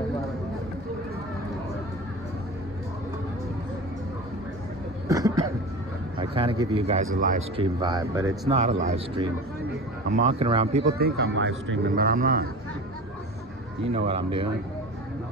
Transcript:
I kind of give you guys a live stream vibe, but it's not a live stream. I'm walking around. People think I'm live streaming, but I'm not. You know what I'm doing.